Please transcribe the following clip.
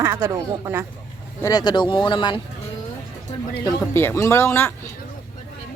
หากระดูกหมูนะ จะได้กระดูกหมูน้ำมัน ต้มข้าวเปียกมันบ่ลงนะ